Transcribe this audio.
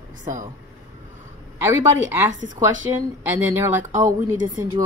So everybody asked this question, and then they're like, oh, we need to send you